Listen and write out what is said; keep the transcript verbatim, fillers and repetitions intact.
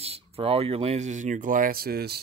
For all your lenses and your glasses.